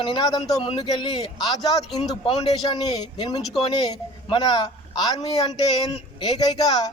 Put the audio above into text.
నినాదంతో ముందుకెళ్ళి ఆజాద్ హింద్ ఫౌండేషన్ని నిర్మించుకొని మన ఆర్మీ అంటే ఏకైక.